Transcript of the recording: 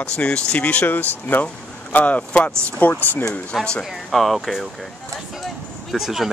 Fox News TV shows? No? Fox Sports News, I'm saying. Oh, okay, okay. Decision.